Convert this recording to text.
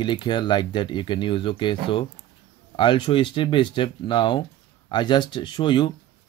Click here like that you can use. Okay, so I'll show you step by step. Now I just show you.